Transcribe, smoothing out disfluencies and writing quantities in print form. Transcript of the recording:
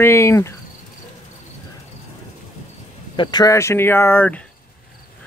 Green. Got trash in the yard.